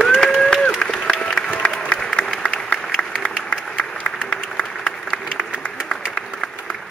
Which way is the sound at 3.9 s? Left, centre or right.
Centre.